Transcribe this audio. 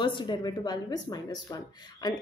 First derivative value is minus 1 and.